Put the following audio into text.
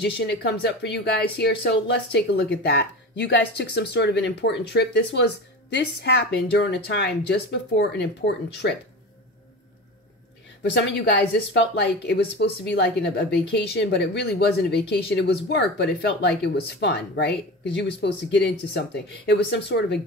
Magician, it comes up for you guys here. So let's take a look at that. You guys took some sort of an important trip. This happened during a time just before an important trip. For some of you guys, this felt like it was supposed to be like in a vacation, but it really wasn't a vacation. It was work, but it felt like it was fun, right? Because you were supposed to get into something. It was some sort of a